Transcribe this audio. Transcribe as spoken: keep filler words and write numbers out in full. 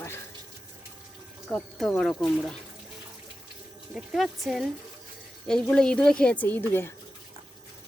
কত বড় কুমড়ো দেখতে পাচ্ছেন? এইগুলো ইঁদুরে খেয়েছে, ইঁদুরে।